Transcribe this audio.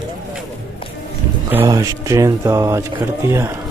Guys train तो आवाज़ कर दिया।